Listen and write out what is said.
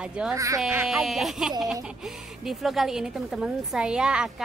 Jose. Di vlog kali ini teman-teman, saya akan